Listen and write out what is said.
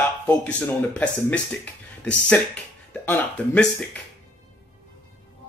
Stop focusing on the pessimistic, the cynic, the unoptimistic.